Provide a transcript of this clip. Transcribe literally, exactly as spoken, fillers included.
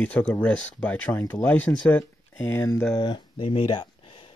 Took a risk by trying to license it, and uh, they made out.